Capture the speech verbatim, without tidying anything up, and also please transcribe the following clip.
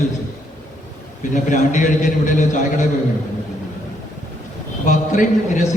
ചോദിച്ചു. പിന്നെ ബ്രാൻഡി കഴിക്കാൻ ഇവിടെ ചായക്കടയിൽ പോയി കഴിക്കണം. അപ്പൊ അത്രയും രസ.